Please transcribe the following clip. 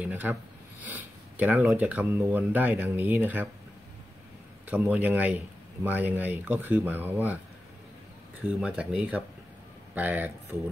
นะครับ จากนั้นเราจะคำนวณได้ดังนี้นะครับ คำนวณยังไงมายังไงก็คือหมายความว่า คือมาจากนี้ครับ 8 0